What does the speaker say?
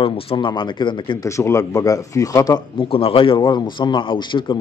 المصنع، معنى كده انك انت شغلك بقى فيه خطأ. ممكن أغير ورا المصنع أو الشركة.